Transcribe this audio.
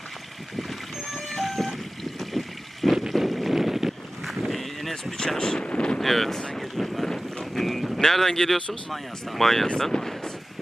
Enes Biçer. Evet. Manyas'tan geliyorum ben. Nereden geliyorsunuz? Manyas'tan. Manyas'tan. Manyas.